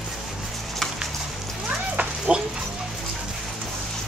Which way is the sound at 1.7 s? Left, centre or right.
Right.